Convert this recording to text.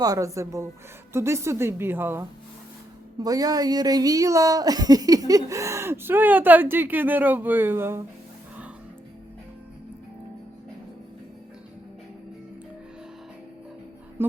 Рази було. Туди-сюди бігала. Бо я і ревіла, що я там тільки не робила. Ну,